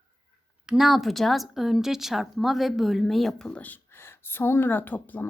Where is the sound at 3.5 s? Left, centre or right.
Centre.